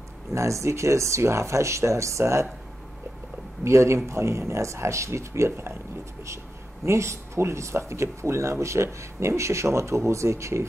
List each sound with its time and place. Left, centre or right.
0.3 s speech: right
3.6 s speech: right
6.9 s speech: right